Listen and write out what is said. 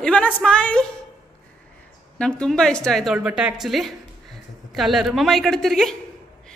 ಇವನ ಸ್ಮೈಲ್. ನಂಗೆ ತುಂಬ ಇಷ್ಟ ಆಯ್ತು ಅವಳ ಬಟ್ಟೆ ಆ್ಯಕ್ಚುಲಿ ಕಲರ್. ಮಮ್ಮ ಈ ಕಡೆ ತಿರುಗಿ.